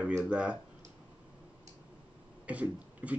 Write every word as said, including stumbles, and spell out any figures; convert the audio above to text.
Area there. If it if you